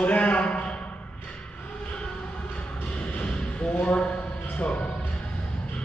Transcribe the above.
Down. 4, let's go.